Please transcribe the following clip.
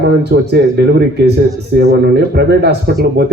నుంచి వచ్చే delivery cases ఏమైనా ఉన్నాయో ప్రైవేట్ హాస్పిటల్ పోతే.